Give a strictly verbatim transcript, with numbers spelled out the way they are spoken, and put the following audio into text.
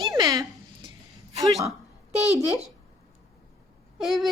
Değil mi? Fır Değdir. Evet.